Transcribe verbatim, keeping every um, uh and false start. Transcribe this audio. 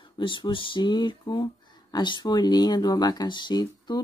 Os fuxicos, as folhinhas do abacaxi, tudo.